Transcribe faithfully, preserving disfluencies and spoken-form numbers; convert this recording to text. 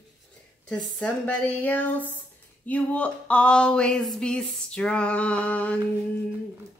To somebody else, you will always be strong.